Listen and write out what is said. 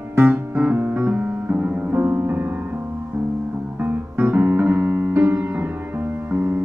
(no speech)